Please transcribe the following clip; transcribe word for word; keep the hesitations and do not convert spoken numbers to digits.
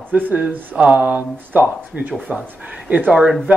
This is um, stocks, mutual funds. It's our investment.